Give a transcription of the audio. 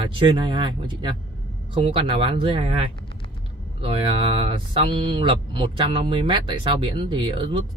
Trên 22 anh chị nhá, không có căn nào bán dưới 22. Rồi song lập 150m tại Sao Biển thì ở mức.